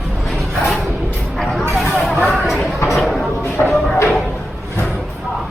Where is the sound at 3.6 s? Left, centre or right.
Left.